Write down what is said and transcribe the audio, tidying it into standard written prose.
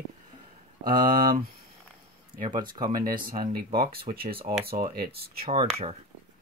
Earbuds come in this handy box, which is also its charger.